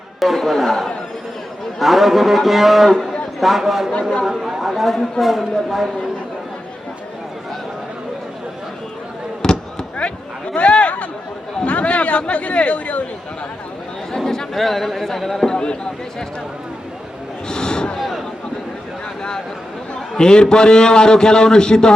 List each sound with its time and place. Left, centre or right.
0.2 s a man's voice: centre
4.4 s chatter: centre
4.7 s a man's voice: centre
9.4 s fireworks: left
10.5 s a sound: left
11.6 s speech: left
14.3 s a man's voice: centre
15.4 s a man's voice: left
17.5 s a sound: centre
20.1 s a man's voice: centre